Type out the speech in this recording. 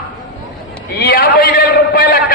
50,000 రూపాయల.